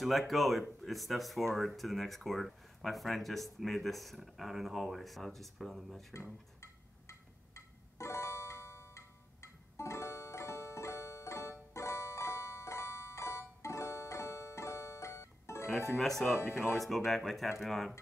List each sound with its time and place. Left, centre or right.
0.0 s speech: centre
6.6 s music: left
16.0 s speech: centre